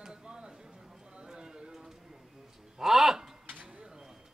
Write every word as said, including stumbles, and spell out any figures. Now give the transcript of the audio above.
A?